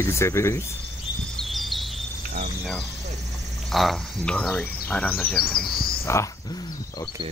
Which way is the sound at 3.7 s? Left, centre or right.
Centre.